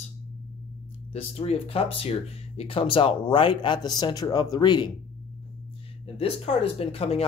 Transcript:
This Three of Cups here, it comes out right at the center of the reading. And this card has been coming out.